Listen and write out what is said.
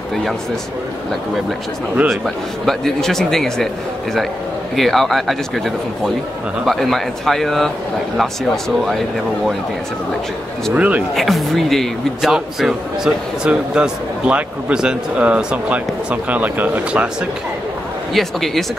The youngsters like to wear black shirts nowadays. Really? But the interesting thing is that it's like, okay, I just graduated from poly, but in my entire like last year or so, I never wore anything except a black shirt. Really? Every day, without fail. So does black represent some kind of like a classic? Yes, okay, it's a